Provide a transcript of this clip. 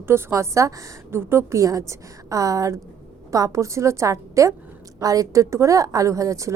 দুটো শসা, দুটো পেঁয়াজ, আর পাঁপড় ছিল 4টে, আর একটু একটু করে আলু ভাজা ছিল।